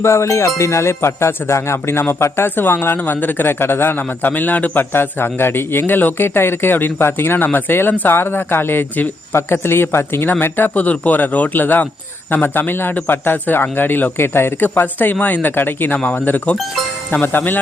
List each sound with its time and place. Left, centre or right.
0.0 s speech: left